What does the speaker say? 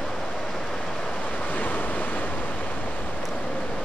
(no speech)